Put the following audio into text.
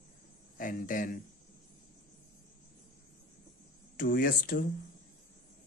and then 2s2.